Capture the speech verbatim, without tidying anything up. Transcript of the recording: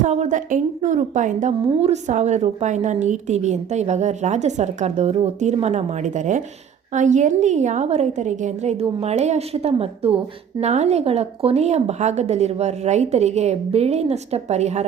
ಸಾವಿರದ ಎಂಟುನೂರು ರೂಪಾಯಿಂದ ಮೂರು ಸಾವಿರ ರೂಪಾಯಿನ ನೀಡ್ತೀವಿ ಅಂತ ಇವಾಗ ರಾಜ್ಯ ಸರ್ಕಾರದವರು ತೀರ್ಮಾನ ಮಾಡಿದ್ದಾರೆ. ಎಲ್ಲಿ ಯಾವ ರೈತರಿಗೆ ಅಂದರೆ, ಇದು ಮಳೆಯಾಶ್ರಿತ ಮತ್ತು ನಾಲೆಗಳ ಕೊನೆಯ ಭಾಗದಲ್ಲಿರುವ ರೈತರಿಗೆ ಬೆಳೆ ನಷ್ಟ ಪರಿಹಾರ.